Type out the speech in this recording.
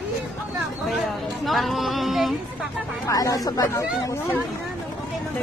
Kaya, Pang paano sa budget ngayon?